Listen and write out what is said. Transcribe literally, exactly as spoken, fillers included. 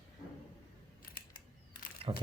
โอเค